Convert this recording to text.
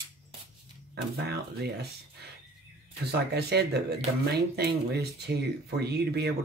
about this. Because like I said, the main thing was for you to be able